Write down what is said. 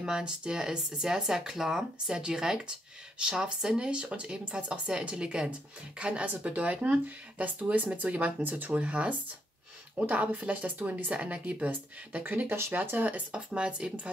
Jemand, der ist sehr, sehr klar, sehr direkt, scharfsinnig und ebenfalls auch sehr intelligent. Kann also bedeuten, dass du es mit so jemandem zu tun hast. Oder aber vielleicht, dass du in dieser Energie bist. Der König der Schwerter ist oftmals ebenfalls